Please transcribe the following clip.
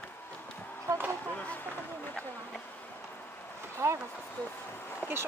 Hä, was ist das? Geh schon.